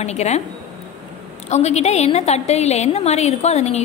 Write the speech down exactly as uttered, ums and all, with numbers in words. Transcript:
பண்ணிக்கிறேன். உங்ககிட்ட என்ன தட்டு இல்லை என்ன மாதிரி இருக்கோ அதை நீங்கள்.